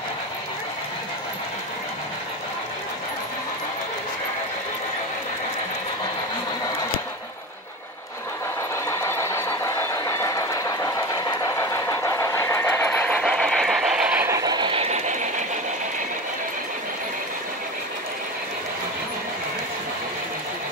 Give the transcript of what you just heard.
(no speech)